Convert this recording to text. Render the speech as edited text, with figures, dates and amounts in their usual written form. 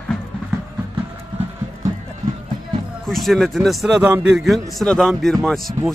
Kuş Cenneti'nde sıradan bir gün, sıradan bir maç.